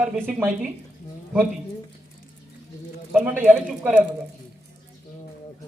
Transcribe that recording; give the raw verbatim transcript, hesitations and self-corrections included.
Basic माहिती होती, पण म्हटलं याला चुप करायचं होतं.